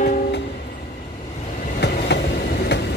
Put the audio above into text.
(no speech)